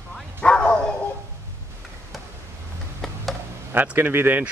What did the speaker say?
That's gonna be the intro.